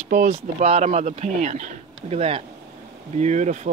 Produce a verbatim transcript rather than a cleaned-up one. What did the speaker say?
Expose the bottom of the pan. Look at that. Beautiful.